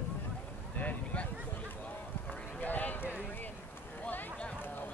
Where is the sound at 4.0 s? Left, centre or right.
Left.